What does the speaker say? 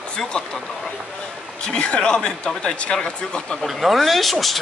強かったんだから。君がラーメン食べたい力が強かったんだから。俺何連勝して。